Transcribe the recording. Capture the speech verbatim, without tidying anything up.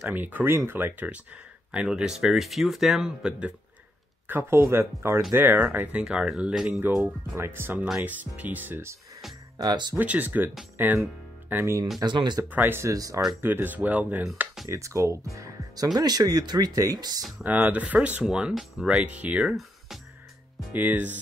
I mean, Korean collectors. I know there's very few of them, but the couple that are there, I think, are letting go like some nice pieces, uh, which is good. And I mean, as long as the prices are good as well, then it's gold. So I'm gonna show you three tapes. Uh, the first one right here is